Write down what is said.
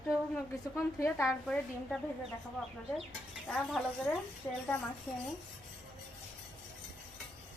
একটু কিছুক্ষণ ধুয়ে তারপরে ডিমটা ভেজে দেখাবো আপনাদের। তা ভালো করে তেলটা মাখিয়ে নিই।